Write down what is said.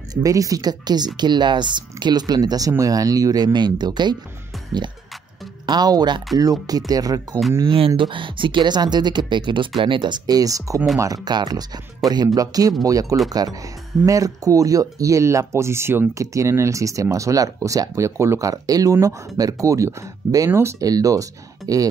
Verifica que los planetas se muevan libremente, ¿ok? Mira, ahora lo que te recomiendo, si quieres antes de que pegues los planetas, es como marcarlos. Por ejemplo, aquí voy a colocar Mercurio y en la posición que tiene en el sistema solar. O sea, voy a colocar el 1, Mercurio, Venus, el 2,